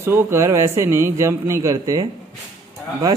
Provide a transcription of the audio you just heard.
सो कर, वैसे नहीं, जंप नहीं करते बस।